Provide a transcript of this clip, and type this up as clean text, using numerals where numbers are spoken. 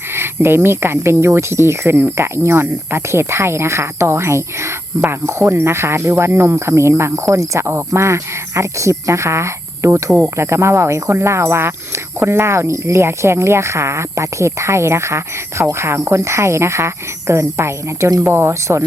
ได้มีการเป็นอยู่ที่ดีขึ้นกะย้อนประเทศไทยนะคะ ต่อให้บางคนนะคะ หรือว่าหนุ่มเขมรบางคนจะออกมาอัดคลิปนะคะ ดูถูกแล้วก็มาเว้าให้คนลาวว่าคนลาวนี่เลียแข้งเลียขาประเทศไทยนะคะ เข้าข้างคนไทยนะคะ เกินไปนะ จนบ่สน